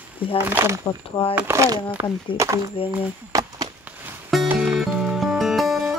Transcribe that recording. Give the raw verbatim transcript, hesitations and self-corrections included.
Tihian kan pawt thuai thuai anga kan tih pui ve nge.